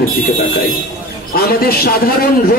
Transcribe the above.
দিকে তাকাই। আমাদের সাধারণ।